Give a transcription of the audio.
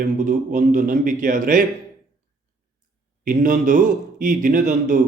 ಎಂಬುದು ಒಂದು ನಂಬಿಕೆಯಾದರೆ, ಇನ್ನೊಂದು ಈ ದಿನದಂದು.